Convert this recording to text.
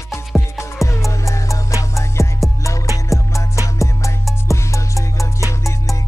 Niggas never lied about my game. Loading up my tummy, man. Squeeze the trigger, kill these niggas.